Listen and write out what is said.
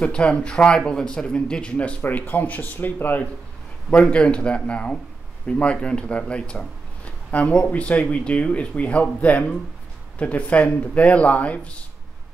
The term tribal instead of indigenous very consciously, but I won't go into that now. We might go into that later. And what we say we do is we help them to defend their lives.